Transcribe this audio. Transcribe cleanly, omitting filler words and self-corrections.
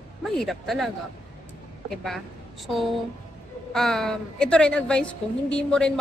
Mahirap talaga. Diba? So, ito rin advice ko, hindi mo rin